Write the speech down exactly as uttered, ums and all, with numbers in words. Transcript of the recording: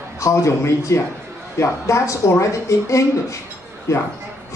好久没见. Yeah, that's already in English. Yeah.